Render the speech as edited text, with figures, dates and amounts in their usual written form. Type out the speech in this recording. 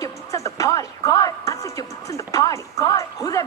Your to the party. I took your to the party. Who that?